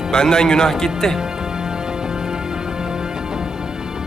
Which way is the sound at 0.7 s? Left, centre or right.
Centre.